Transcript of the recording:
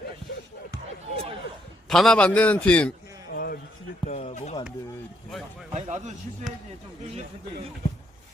단합 안 되는 팀. 아, 미치겠다. 뭐가 안 돼, 이렇게. 아니, 나도 실수해야지. 좀 미신 쓰지.